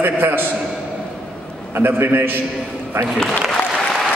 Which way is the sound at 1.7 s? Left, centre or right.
Right.